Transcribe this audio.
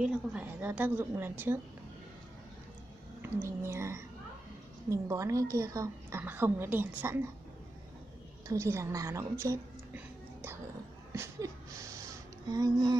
Biết là có phải là do tác dụng lần trước mình bón cái kia không? À mà không, nó đèn sẵn rồi. Thôi thì đằng nào nó cũng chết. Thử. Đó nha.